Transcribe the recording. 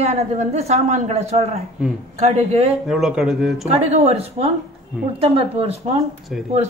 ஆனது வந்து சாமான்களை சொல்கிறேன். கடுகு எவ்வளோ கடுகு? கடுகு 1 ஸ்பூன், உளுத்தம்பருப்பு 1 ஸ்பூன், 1.